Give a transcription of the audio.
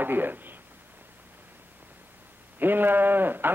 Ideas. In